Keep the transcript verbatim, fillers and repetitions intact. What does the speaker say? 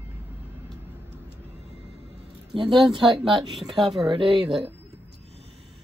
It doesn't take much to cover it either.